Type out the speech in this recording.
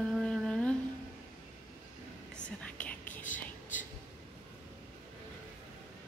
O que será que é aqui, gente?